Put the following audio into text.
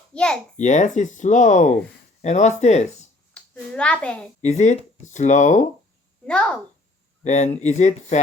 Yes. Yes, it's slow. And what's this? Rabbit. Is it slow? No. Then is it fast?